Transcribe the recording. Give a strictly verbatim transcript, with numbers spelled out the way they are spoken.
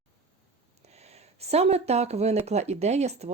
Саме так виникла ідея створення.